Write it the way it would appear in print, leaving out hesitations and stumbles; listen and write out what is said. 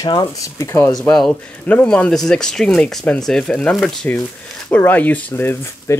Chance because, well, number one, this is extremely expensive, and number two, where I used to live, they